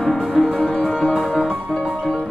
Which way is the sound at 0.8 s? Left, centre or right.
Left.